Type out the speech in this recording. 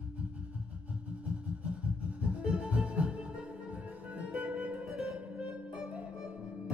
(no speech)